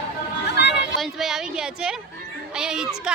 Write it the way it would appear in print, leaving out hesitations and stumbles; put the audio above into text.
પંચભાઈ આવી ગયા છે અહીંયા હિંચકા.